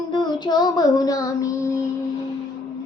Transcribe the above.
છો બહુનામી.